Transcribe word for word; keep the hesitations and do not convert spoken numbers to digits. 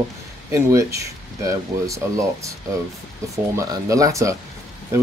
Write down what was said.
in which there was a lot of the former and the latter. There